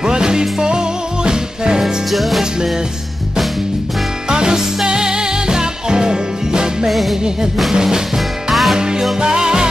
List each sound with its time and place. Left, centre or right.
0.0 s music: centre
2.0 s music: centre
4.3 s music: centre
6.9 s music: centre
7.7 s music: centre
8.5 s music: centre
8.7 s music: centre